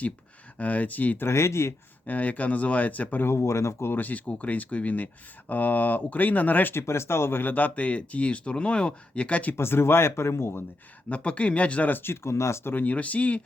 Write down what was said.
Цієї трагедії, яка називається переговори навколо російсько-української війни, Україна нарешті перестала виглядати тією стороною, яка типа зриває перемовини. Навпаки, м'яч зараз чітко на стороні Росії.